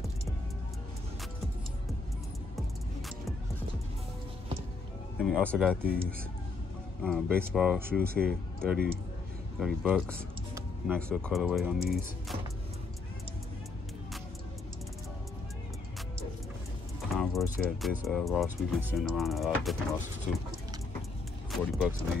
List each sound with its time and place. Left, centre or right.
5.2 s speech: centre
7.0 s speech: centre
8.0 s speech: right
8.3 s speech: centre
17.1 s speech: centre
21.5 s speech: centre